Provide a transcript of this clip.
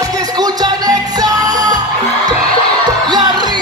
Que escuchan Exa. La.